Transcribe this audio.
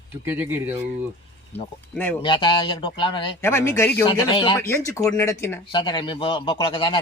तुक्याच्या घरी जाऊ. नको. नाही हो. मी आता एक डोक लावणार आहे. हे बाय, मी घरी घेऊन गेलो असतो, पण यांची खोड नडती ना. संध्याकाळी मी बकुळा जाणार.